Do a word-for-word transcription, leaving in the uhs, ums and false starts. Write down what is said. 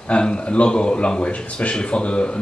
And logo language, especially for the.